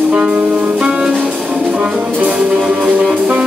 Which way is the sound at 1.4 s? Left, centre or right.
Right.